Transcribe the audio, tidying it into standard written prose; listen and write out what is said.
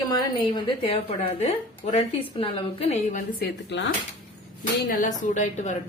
அதிகமான நெய் வந்து தேவைப்படாது. ஒரு 2 டீஸ்பூன் அளவுக்கு நெய் வந்து சேர்த்துக்கலாம். நெய் நல்லா சூடாயிட்டு வரட்டும்.